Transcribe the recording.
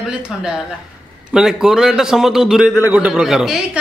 ବୋଲି ଥଣ୍ଡା ହେଲା। ମାନେ କରୋନାଟା ସମସ୍ତଙ୍କୁ ଦୂରେଇ ଦେଲା ଗୋଟେ ପ୍ରକାର। କେହି।